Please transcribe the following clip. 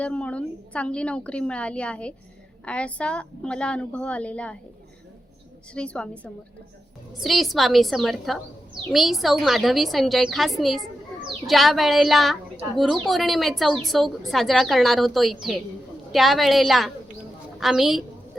म्हणून चांगली नोकरी मिळाली आहे, असा मला अनुभव आलेला आहे. श्री स्वामी समर्थ. श्री स्वामी समर्थ. मी सौ माधवी संजय खासनीस. ज्या वेळेला गुरुपौर्णिमेचा उत्सव साजरा करणार होतो इथे, त्यावेळेला आम्ही